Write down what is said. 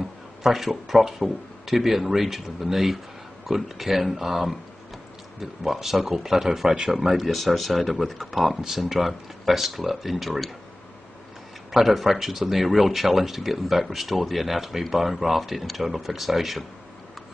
Fracture proximal tibia and region of the knee so-called plateau fracture may be associated with compartment syndrome, vascular injury. Plateau fractures of the knee, a real challenge to get them back, restore the anatomy, bone grafting, internal fixation.